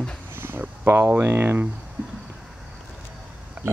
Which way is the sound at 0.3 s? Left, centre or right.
Right.